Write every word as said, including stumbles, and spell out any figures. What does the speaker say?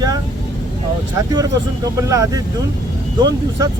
अ, छातीवर बसून कंपनीला आदेश देऊन दोन दिवसात.